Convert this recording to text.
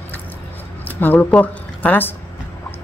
Magulo po. Panas.